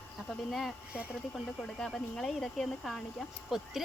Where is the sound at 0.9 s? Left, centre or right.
Centre.